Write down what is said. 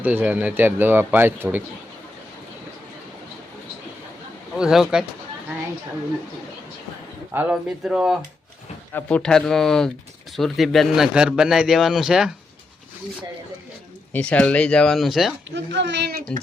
છે અને અત્યારે દવા પાય થોડીક. આવું છે કઈ. હાલો મિત્રો, આ પૂઠાનું સુરતીબેનના ઘર બનાવી દેવાનું છે, નિશાળ લઈ જવાનું છે.